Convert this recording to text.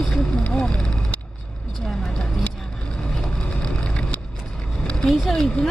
Slip में हो गए। जय माता दी, जय माता दी। यहीं से हुई थी ना।